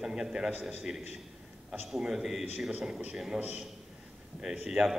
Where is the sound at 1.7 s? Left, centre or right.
Centre.